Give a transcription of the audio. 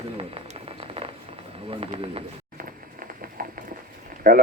আহ্বান করে।